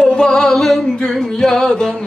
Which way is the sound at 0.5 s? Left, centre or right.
Centre.